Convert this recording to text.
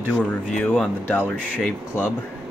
Do a review on the Dollar Shave Club.